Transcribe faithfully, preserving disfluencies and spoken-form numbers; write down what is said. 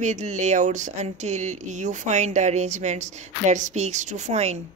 With layouts until you find the arrangements that speaks to find.